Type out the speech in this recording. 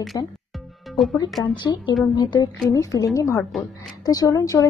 দেখবেন উপরে ক্রাঞ্চি এবং ভেতরে ক্রিমি ফিলিংয়ে ভরপুর। তো চলুন চলে।